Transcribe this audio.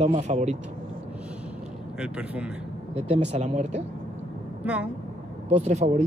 Aroma favorito. El perfume. ¿Le temes a la muerte? No. Postre favorito.